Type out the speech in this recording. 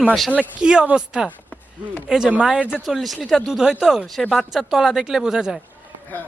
মাশাআল্লাহ কি অবস্থা। এই যে মায়ের যে 40 লিটার দুধ হয়তো, সেই বাচ্চার তলা দেখলে বোঝা যায়। হ্যাঁ।